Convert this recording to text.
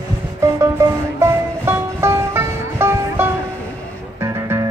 (no speech)